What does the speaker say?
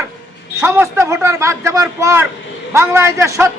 সমস্ত ভোটার বাদ যাবার পর বাংলায় যে